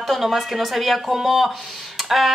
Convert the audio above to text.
Nomás que no sabía cómo.